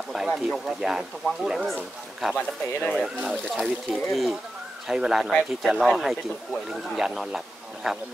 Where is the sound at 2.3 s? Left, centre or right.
Centre.